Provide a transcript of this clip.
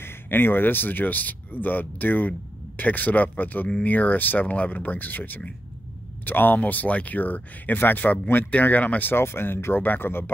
Anyway, this is just the dude picks it up at the nearest 7-Eleven and brings it straight to me. It's almost like you're... In fact, if I went there and got it myself and then drove back on the